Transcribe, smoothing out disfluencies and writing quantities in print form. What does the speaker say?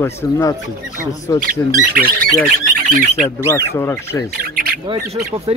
18 675 52 46. Давайте еще раз повторим.